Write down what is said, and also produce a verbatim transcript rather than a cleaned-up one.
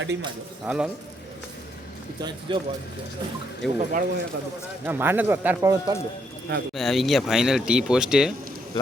હાલો હાલો. એવું ના માને તો તાર પાડો તો પાડ દો. આવી ગયા ફાઇનલ ટી પોસ્ટે.